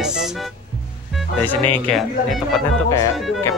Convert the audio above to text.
Dari sini kayak ini tempatnya tuh kayak.